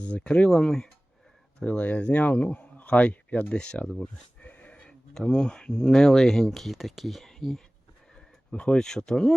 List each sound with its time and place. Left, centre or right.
0.0 s speech: centre
0.4 s speech: centre
1.5 s a man's voice: left
4.4 s a sound: left
5.7 s speech: centre